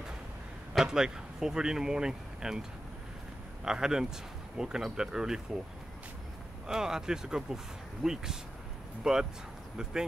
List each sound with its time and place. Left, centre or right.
0.7 s speech: centre
3.6 s speech: centre
6.7 s speech: centre